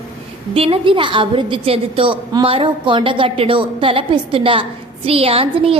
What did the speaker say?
దినదిన అభివృద్ధి చెందుతూ మరో కొండగట్టును తలపిస్తున్న శ్రీ ఆంజనేయ.